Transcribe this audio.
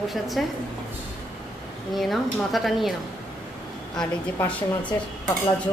বসেছে, নিয়ে নাও, মাথাটা নিয়ে নাও। আর এই যে পার্শে মাছের পাতলা ঝোল।